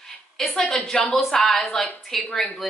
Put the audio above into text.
It's like a jumbo size, like tapering blending.